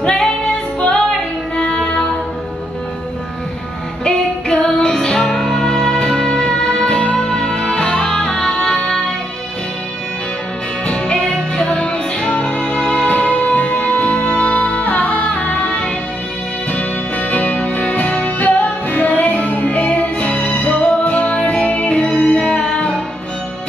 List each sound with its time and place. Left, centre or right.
0.0 s female singing: centre
0.7 s music: centre
4.0 s music: centre
10.9 s music: centre